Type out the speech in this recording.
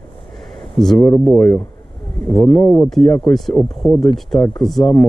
З вербою. Воно от якось обходить так замок.